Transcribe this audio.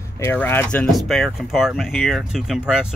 Air rides in the spare compartment here, two compressors.